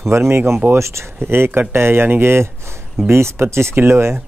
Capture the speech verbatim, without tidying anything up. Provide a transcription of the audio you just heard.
Vermi compost एक कट्टा है, यानी कि बीस पच्चीस किलो है।